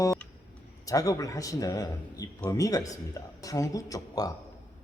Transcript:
작업을 하시는 이 범위가 있습니다. 상부 쪽과